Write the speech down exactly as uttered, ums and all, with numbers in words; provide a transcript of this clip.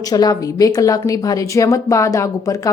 ચલાવી બે કલાકની ભારે જહેમત બાદ આગ ઉપર કાબુ.